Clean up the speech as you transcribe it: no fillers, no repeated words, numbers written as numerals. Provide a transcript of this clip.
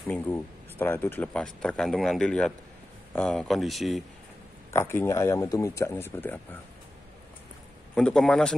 Minggu. Setelah itu dilepas, tergantung nanti lihat kondisi kakinya ayam itu mijaknya seperti apa. Untuk pemanasan.